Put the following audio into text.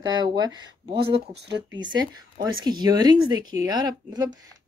लगाया हुआ है, बहुत ज़्यादा खूबसूरत पीस है। और इसके इयररिंग्स देखिए यार, आप मतलब।